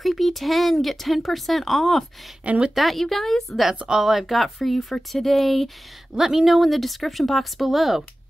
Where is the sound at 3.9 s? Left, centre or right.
Centre.